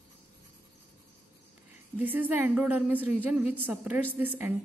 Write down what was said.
This is the endodermis region which separates this